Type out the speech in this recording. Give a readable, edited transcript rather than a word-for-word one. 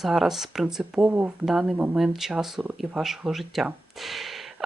Зараз принципово в даний момент часу і вашого життя.